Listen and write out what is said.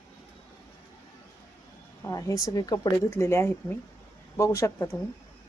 हां, हे सगळे कपडे धुतलेले आहेत मी, बघू शकता तुम्ही.